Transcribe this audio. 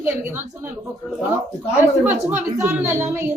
எனக்கு ஏதாவது சொன்னா ரொம்ப கோவம் வரும். சும்மா சும்மா விசாரணை இல்லாம.